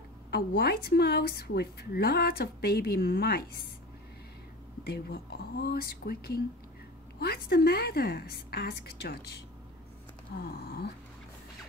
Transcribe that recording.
A white mouse with lots of baby mice. They were all squeaking. "What's the matter?" asked George. Aww.